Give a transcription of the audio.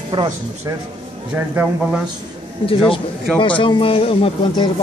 Próximo, percebes? Já lhe dá um balanço. Muitas vezes basta uma planta.